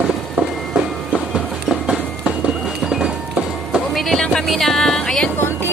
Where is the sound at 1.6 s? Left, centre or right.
Centre.